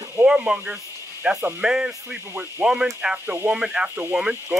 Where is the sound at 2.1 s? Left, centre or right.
Right.